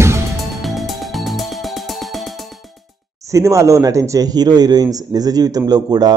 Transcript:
సినిమాలో నటించే hero heroines నిజ జీవితంలో కూడా